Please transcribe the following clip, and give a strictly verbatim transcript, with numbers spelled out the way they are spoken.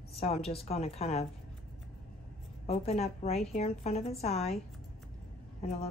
So I'm just gonna kind of open up right here in front of his eye and a little.